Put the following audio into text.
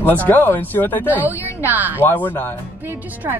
Let's go and see what they think. No, you're not. Why wouldn't I? Babe, just drive.